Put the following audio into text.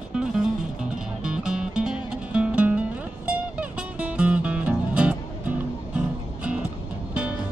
(no speech)